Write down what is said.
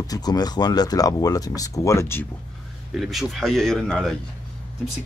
قلت لكم يا اخوان لا تلعبوا ولا تمسكوا ولا تجيبوا. اللي بيشوف حية يرن علي. تمسك.